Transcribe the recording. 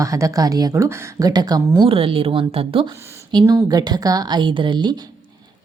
ಕಾರ್ಯಗಳು ಘಟಕ 3ರಲ್ಲಿರುವಂಥದ್ದು. ಇನ್ನು ಘಟಕ 5ರಲ್ಲಿ.